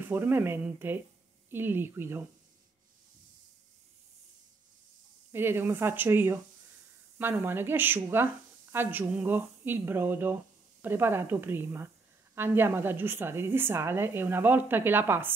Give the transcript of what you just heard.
Uniformemente il liquido. Vedete come faccio io? Mano a mano che asciuga aggiungo il brodo preparato prima. Andiamo ad aggiustare di sale e una volta che la pasta